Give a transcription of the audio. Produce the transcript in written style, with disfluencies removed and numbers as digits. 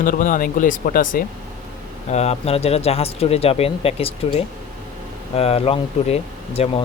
সুন্দরবনে অনেকগুলো স্পট আছে। আপনারা যারা জাহাজ ট্যুরে যাবেন, প্যাকেজ ট্যুরে, লং ট্যুরে, যেমন।